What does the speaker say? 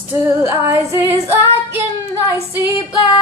Crystallizes like an icy blast.